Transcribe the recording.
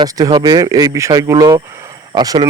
আসতে হবে। এই বিষয়গুলো আসলে।